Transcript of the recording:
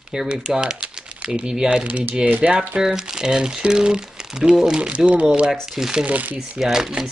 Here we've got a DVI to VGA adapter and two dual Molex to single PCIe